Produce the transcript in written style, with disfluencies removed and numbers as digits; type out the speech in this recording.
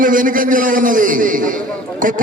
వెనుకంజలో ఉన్నది.